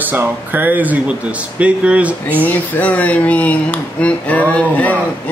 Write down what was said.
Sound crazy with the speakers. You feeling me? Oh my.